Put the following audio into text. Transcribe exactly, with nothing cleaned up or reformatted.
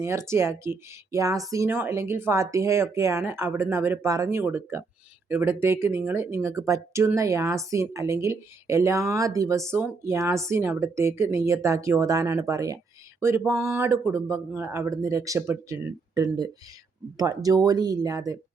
നേർച്ചയാക്കി യാസീനോ അല്ലെങ്കിൽ ഫാത്തിഹയൊക്കെയാണ് അവിടുന്ന് അവർ പറഞ്ഞു കൊടുക്കുക. ഇവിടത്തേക്ക് നിങ്ങൾ നിങ്ങൾക്ക് പറ്റുന്ന യാസീൻ അല്ലെങ്കിൽ എല്ലാ ദിവസവും യാസീൻ അവിടത്തേക്ക് നിയ്യത്താക്കി ഓതാനാണ് പറയുക. ഒരുപാട് കുടുംബങ്ങൾ അവിടുന്ന് രക്ഷപ്പെട്ടിട്ടുണ്ട്. ജോലിയില്ലാതെ.